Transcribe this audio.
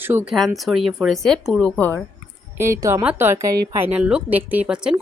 সুঘ্রাণ ছড়িয়ে পড়েছে পুরো ঘর। এই তো আমার তরকারির ফাইনাল লুক, দেখতেই পাচ্ছেন।